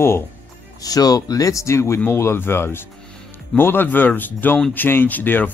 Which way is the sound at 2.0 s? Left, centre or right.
Left.